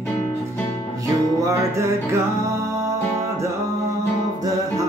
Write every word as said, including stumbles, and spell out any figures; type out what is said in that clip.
You are the God of the